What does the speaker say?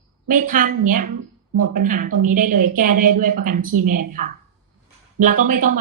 ไม่ทันเงี้ยหมดปัญหาตรงนี้ได้เลย แก้ได้ด้วยประกันคีแมนค่ะ แล้วก็ไม่ต้องมา